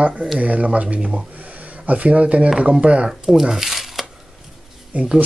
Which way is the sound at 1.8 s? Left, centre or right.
Right.